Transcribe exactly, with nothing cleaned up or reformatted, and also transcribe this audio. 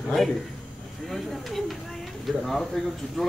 ആര്? ഇവിടെ നാളത്തേക്ക് ചുറ്റുള്ള.